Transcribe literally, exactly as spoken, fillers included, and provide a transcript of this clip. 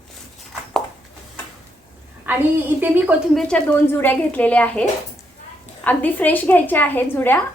आणि इथे मी कोथिंबीरच्या दोन जुड्या घेतलेल्या आहेत, अगदी फ्रेश घ्यायच्या आहेत जुड्या.